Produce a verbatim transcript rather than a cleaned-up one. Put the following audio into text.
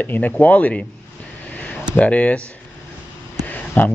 Inequality. That is, I'm